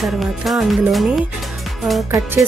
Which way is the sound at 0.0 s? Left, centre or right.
Centre.